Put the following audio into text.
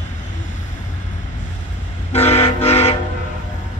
(no speech)